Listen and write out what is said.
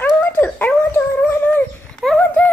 I don't want to. I don't want to. I don't want to. I don't want to.